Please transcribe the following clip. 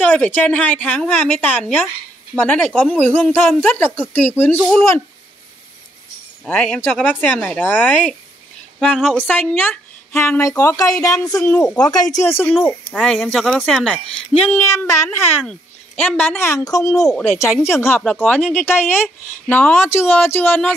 Chơi phải trên 2 tháng hoa mới tàn nhá. Mà nó lại có mùi hương thơm rất là cực kỳ quyến rũ luôn. Đấy, em cho các bác xem này đấy. Hoàng hậu xanh nhá. Hàng này có cây đang sưng nụ, có cây chưa sưng nụ. Đây, em cho các bác xem này. Nhưng em bán hàng không nụ để tránh trường hợp là có những cái cây ấy nó chưa nó.